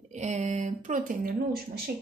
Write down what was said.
Proteinlerin oluşma şekli.